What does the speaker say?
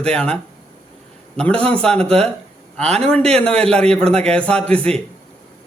ാണ്. നമ്മുടെ സംസ്ഥാനത്ത് ആനവണ്ടി എന്ന പേരിൽ അറിയപ്പെടുന്ന KSRTC.